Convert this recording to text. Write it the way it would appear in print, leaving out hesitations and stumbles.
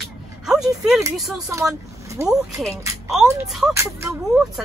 How would you feel if you saw someone walking on top of the water?